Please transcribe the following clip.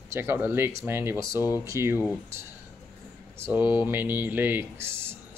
Check out the legs, man, it was so cute. So many legs.